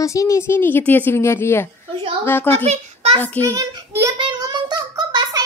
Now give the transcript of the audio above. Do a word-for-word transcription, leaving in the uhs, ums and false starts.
Sini sini gitu ya Silina dia. Masya Allah. Aku lagi, tapi pas lagi. Pengen, dia pengen ngomong tuh kok bahasa